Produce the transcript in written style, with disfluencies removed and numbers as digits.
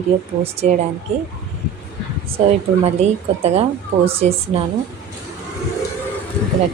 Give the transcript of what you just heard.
Video post చేయడానికి. So ఇప్పుడు మళ్ళీ కొత్తగా పోస్ట్ చేస్తున్నాను. ఇక్కడ.